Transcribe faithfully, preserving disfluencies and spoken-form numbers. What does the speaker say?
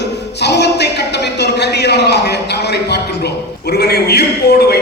சமூகத்தை கட்டமைத்த ஒரு கல்வியாளராக நாம் அவரை பார்க்கின்றோம். ஒருவனை உயிர்ப்போடு.